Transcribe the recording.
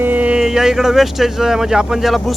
या इकडं वेस्टेज म्हणजे आपण ज्याला भूस.